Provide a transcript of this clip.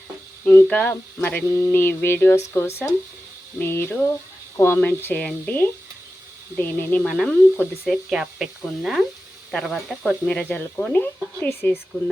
ఇంకా మరిన్ని వీడియోస్ కోసం మీరు కామెంట్ చేయండి. దీనిని మనం కొద్దిసేపు క్యాప్ పెట్టుకుందాం. తర్వాత కొత్తిమీర చల్లుకొని తీసేసుకుందాం.